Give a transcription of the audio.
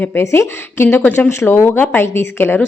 చెప్పేసి కింద కొంచెం స్లోగా పైకి తీసుకెళ్లారు.